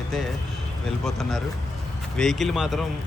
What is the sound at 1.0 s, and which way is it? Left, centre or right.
Speech, centre.